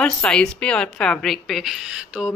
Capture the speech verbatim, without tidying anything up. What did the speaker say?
Size पे और fabric पे। तो।